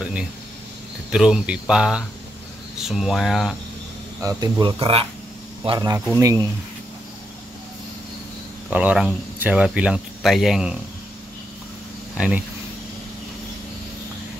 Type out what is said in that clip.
Ini di drum, pipa, semuanya timbul kerak warna kuning. Kalau orang Jawa bilang teyeng. Nah, ini.